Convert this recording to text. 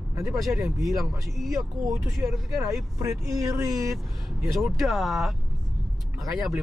Nanti pasti ada yang bilang, pasti iya kok itu CR-V kan hybrid irit. Ya sudah, makanya beli.